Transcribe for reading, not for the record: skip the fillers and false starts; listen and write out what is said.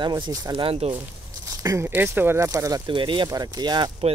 Estamos instalando esto, ¿verdad? Para la tubería, para que ya pueda.